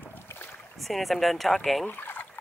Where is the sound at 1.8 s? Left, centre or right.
Left.